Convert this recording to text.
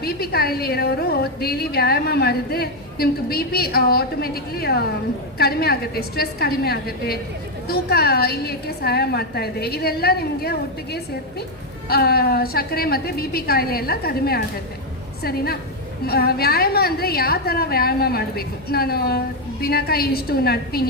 BP ಕಾಯಿಲೆ ಇರೋರು daily ವ್ಯಾಯಾಮ ಮಾಡಿದ್ರೆ ನಿಮ್ಗೆ BP automatically ಕಡಿಮೆ ಆಗುತ್ತೆ, ಸ್ಟ್ರೆಸ್ ಕಡಿಮೆ ಆಗುತ್ತೆ, ತೂಕ ಇಳಿಯೋಕ್ಕೆ ಸಹಾಯ ಮಾಡ್ತಾ ಇದೆ. ಇದೆಲ್ಲ ನಿಮಗೆ ಒಟ್ಟಿಗೆ ಸೇರಿಸಿ ಸಕ್ಕರೆ ಮತ್ತು BP ಕಾಯಿಲೆ ಎಲ್ಲ ಕಡಿಮೆ ಆಗುತ್ತೆ, ಸರಿನಾ? ವ್ಯಾಯಾಮ ಅಂದರೆ ಯಾವ ಥರ ವ್ಯಾಯಾಮ ಮಾಡಬೇಕು? ನಾನು ದಿನಕ ಇಷ್ಟು ನಡ್ತೀನಿ.